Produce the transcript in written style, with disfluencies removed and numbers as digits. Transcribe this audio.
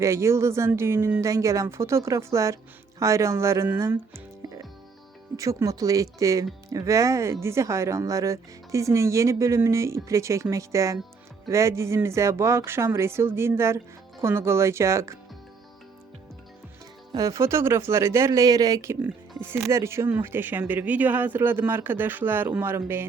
Ve Yıldız'ın düğününden gelen fotoğraflar hayranlarını çok mutlu etti ve dizi hayranları dizinin yeni bölümünü iple çekmekte ve dizimize bu akşam Resul Dindar konuk olacak. Fotoğrafları derleyerek sizler için muhteşem bir video hazırladım arkadaşlar. Umarım beğenirsiniz.